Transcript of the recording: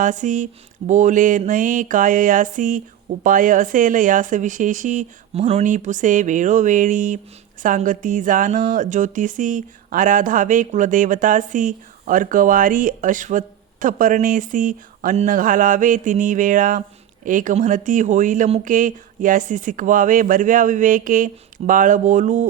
बोले नये काय यासी, उपाय असेल यास विशेषी, म्हणूनी पुसे वेळोवेळी. सांगती जाण ज्योतिषी, आराधावे कुलदेवतासी, अर्कवारी अश्वत्थपर्णेसी, अन्न घालावे तिन्ही वेळा. एक म्हणती होईल मुके, यासी शिकवावे बरव्या विवेके, बाळ बोलू.